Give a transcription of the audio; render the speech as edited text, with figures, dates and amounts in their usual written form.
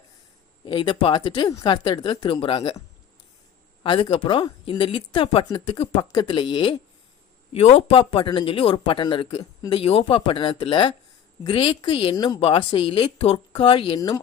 இதை பார்த்துட்டு கர்த்தரிடத்துல திரும்புகிறாங்க. அதுக்கப்புறம் இந்த லித்தா பட்டணத்துக்கு பக்கத்திலேயே யோப்பா பட்டணம் சொல்லி ஒரு பட்டணம் இருக்குது. இந்த யோப்பா பட்டணத்தில் கிரேக்கு என்னும் பாஷையிலே தொற்காள் என்னும்